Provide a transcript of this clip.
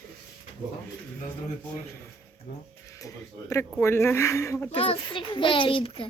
У нас другий поверх. Прикольно. А ти Мама, смотри, какая рыбка.